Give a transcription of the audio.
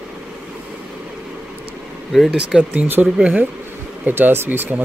Rate इसका 300 रुपये है, 50 पीस का।